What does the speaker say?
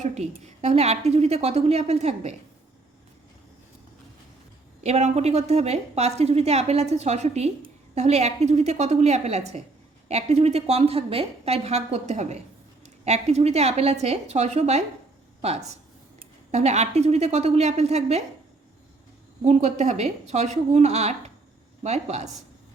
600টি, তাহলে আটটি ঝুড়িতে কতগুলি আপেল থাকবে? এবার অঙ্কটি করতে হবে। পাঁচটি ঝুড়িতে আপেল আছে 600টি, তাহলে একটি ঝুড়িতে কতগুলি আপেল আছে? একটি ঝুড়িতে কম থাকবে, তাই ভাগ করতে হবে। একটি ঝুড়িতে আপেল আছে 600 বাই 5, তাহলে আটটি ঝুড়িতে কতগুলি আপেল থাকবে? গুণ করতে হবে, 600 গুণ 8 বাই 5।